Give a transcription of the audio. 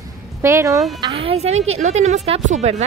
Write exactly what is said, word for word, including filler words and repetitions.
Pero, ay, ¿saben qué? No tenemos cápsula, ¿verdad?